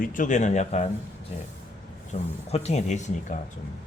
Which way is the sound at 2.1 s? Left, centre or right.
Left.